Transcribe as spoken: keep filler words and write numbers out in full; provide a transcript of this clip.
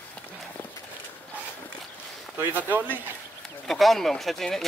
Το είδατε όλοι; Το κάνουμε όμως, έτσι είναι.